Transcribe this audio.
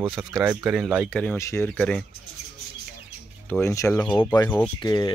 वो सब्सक्राइब करें, लाइक करें और शेयर करें। तो इंशाअल्लाह I hope के।